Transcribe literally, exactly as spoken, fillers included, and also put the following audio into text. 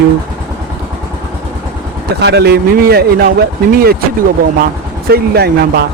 တခါတလေမိမိရဲ့အိမ်ထောင်ဖက်မိမိရဲ့ချစ်သူအပေါ်မှာစိတ်လိုက်မာန်ပါ။